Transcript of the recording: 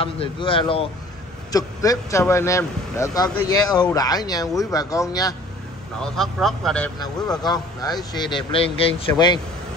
Thì cứ alo trực tiếp cho bên em để có cái giá ưu đãi nha quý bà con nha. Nội thất rất là đẹp nè quý bà con. Đấy, xe đẹp lên gan xà beng.